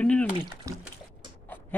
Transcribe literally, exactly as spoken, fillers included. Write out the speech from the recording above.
Görünür.